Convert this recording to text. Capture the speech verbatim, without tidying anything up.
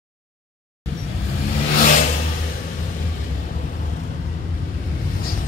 (no speech)